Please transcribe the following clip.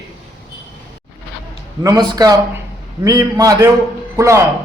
नमस्कार, मी महादेव कुलाळ.